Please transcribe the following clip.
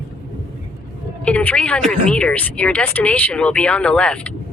In 300 meters, your destination will be on the left.